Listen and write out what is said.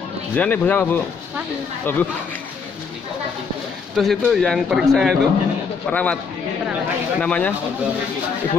Jangan Ibu siapa, Bu? Wahyu. Oh, Bu. Terus itu yang periksa itu perawat. Namanya? Ibu.